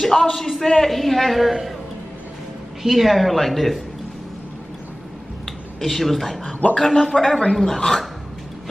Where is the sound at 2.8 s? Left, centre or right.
Centre.